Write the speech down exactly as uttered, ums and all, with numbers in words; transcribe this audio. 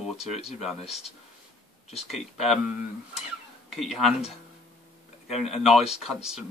More to it, to be honest. Just keep um, keep your hand going at a nice constant.